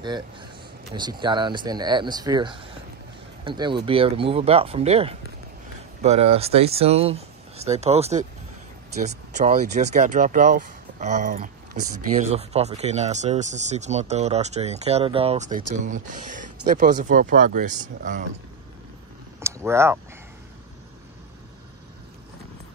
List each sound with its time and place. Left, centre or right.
0.0 s speech: centre
19.4 s speech: centre